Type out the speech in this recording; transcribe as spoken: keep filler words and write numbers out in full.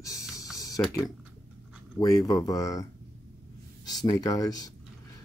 Second wave of uh, Snake Eyes.